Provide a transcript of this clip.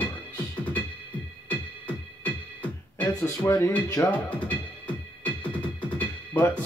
Works. It's a sweaty job, but